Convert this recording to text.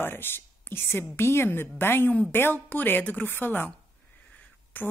Horas e sabia-me bem um belo puré de grufalão.